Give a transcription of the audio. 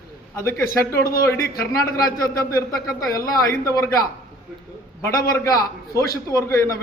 ಅದಕ್ಕೆ ಶೆಡ್ ಹೊಡೆದು ಇಡೀ ಕರ್ನಾಟಕ ರಾಜ್ಯಾದ್ಯಂತ ಇರ್ತಕ್ಕಂಥ ಎಲ್ಲ ಅಹಿಂದ ವರ್ಗ, ಬಡವರ್ಗ, ಶೋಷಿತ ವರ್ಗ.